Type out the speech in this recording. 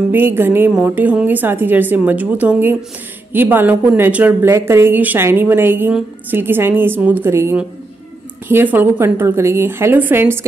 लंबे, घने, मोटे होंगे, साथ ही जड़ से मजबूत होंगे। ये बालों को नेचुरल ब्लैक करेगी, शाइनी बनाएगी, silkie shiny smooth करेगी, हेयर फॉल को कंट्रोल करेगी। Hello friends.